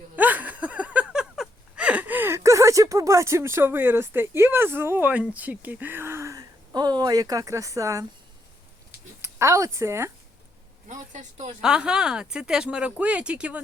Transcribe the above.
Коротше, побачимо, що виросте. І вазончики. О, яка краса. А оце? Ну, це ж теж. Ага, це теж маракуя, тільки вона.